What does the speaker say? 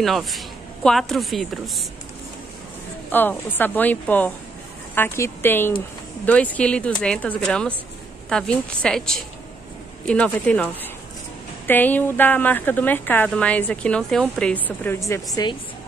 9. 4 vidros. Ó, o sabão em pó. Aqui tem 2,2 kg gramas. Tá 27,99. Tem o da marca do mercado, mas aqui não tem um preço pra eu dizer pra vocês.